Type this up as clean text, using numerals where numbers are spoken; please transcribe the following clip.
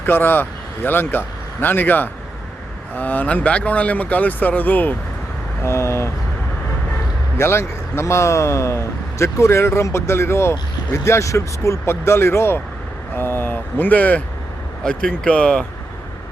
ನಮಸ್ಕಾರ ಯಲಹಂಕ. ನಾನೀಗ ನನ್ನ ಬ್ಯಾಕ್ಗ್ರೌಂಡಲ್ಲಿ ನಿಮಗೆ ಕಾಣಿಸ್ತಾ ಇರೋದು ಯಲಹಂಕ, ನಮ್ಮ ಜಕ್ಕೂರು ಏರೋಡ್ರಮ್ ಪಕ್ಕದಲ್ಲಿರೋ ವಿದ್ಯಾಶಿಲ್ಪ್ ಸ್ಕೂಲ್ ಪಕ್ಕದಲ್ಲಿರೋ ಮುಂದೆ I think.